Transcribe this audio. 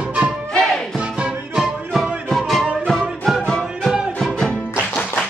Hey!